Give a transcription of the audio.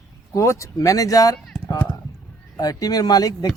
Coach, manager, টিমের মালিক।